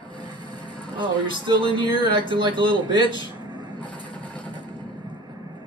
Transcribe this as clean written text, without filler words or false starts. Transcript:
Oh, you're still in here acting like a little bitch?